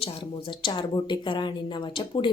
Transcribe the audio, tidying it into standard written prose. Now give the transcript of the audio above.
चार मोजा, चार बोटे करा आणि नवाच्या पुढे.